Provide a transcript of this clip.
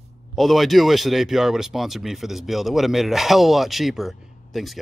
Although I do wish that APR would have sponsored me for this build. It would have made it a hell of a lot cheaper. Thanks, guys.